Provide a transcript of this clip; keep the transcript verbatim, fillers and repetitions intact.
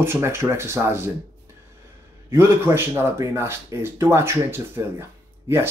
Put some extra exercises in. The other question that I've been asked is, do I train to failure? Yes.